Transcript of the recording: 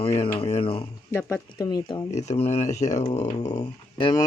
Yan o, yan o. Dapat itom-itom. Itom na na siya, oo. Yan mga.